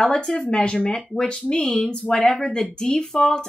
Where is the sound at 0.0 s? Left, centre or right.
Centre.